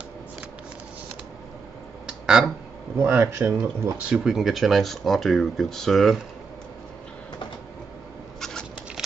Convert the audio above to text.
Adam, little action. Let's see if we can get you a nice auto, good sir.